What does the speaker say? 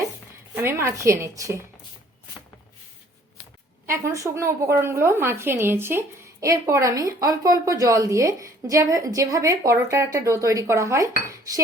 আমি মাখিয়ে নিচ্ছি। এখন শুকনো উপকরণগুলো মাখিয়ে নিয়েছি। এরপর আমি অল্প অল্প জল দিয়ে যেভাবে পরোটার একটা ডো তৈরি করা হয়।